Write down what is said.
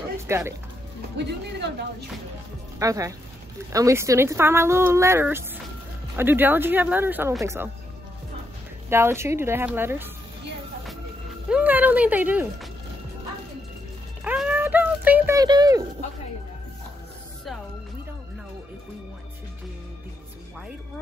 Got it. We do need to go to Dollar Tree. Okay. And we still need to find my little letters. Do Dollar Tree have letters? I don't think so. Dollar Tree, do they have letters? Yes, I think they do. I don't think they do. I don't think they do. Okay, guys. So we don't know if we want to do these white